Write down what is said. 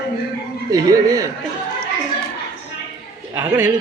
ಹೇಳಿ, ಆಗಲೇ ಹೇಳಿ.